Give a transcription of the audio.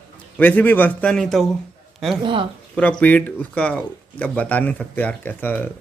वैसे भी बसता नहीं था वो, है ना? हाँ। पूरा पेट उसका अब बता नहीं सकते यार कैसा।